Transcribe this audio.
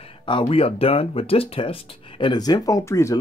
We are done with this test, and the Zenfone 3 is a